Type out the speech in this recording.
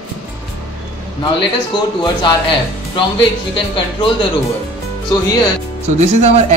Now let us go towards our app from which you can control the rover. So this is our